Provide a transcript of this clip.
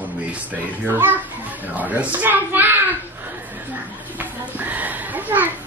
When we stayed here in August.